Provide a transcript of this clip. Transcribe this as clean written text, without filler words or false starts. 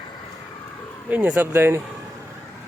ಇಂಜ ಶಬ್ದ ಏನಿ.